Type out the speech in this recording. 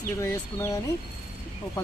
20 వేసుకున్నా కానీ.